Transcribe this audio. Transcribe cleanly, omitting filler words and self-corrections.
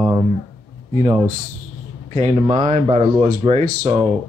You know, came to mind by the Lord's grace. So